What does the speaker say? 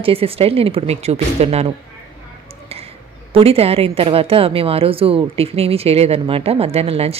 చేసే స్టైల్ నేను ఇప్పుడు మీకు చూపిస్తున్నాను. పొడి తయారైన తర్వాత మేము ఆ రోజు టిఫిన్ ఏమీ చేయలేదన్నమాట. మధ్యాహ్నం లంచ్.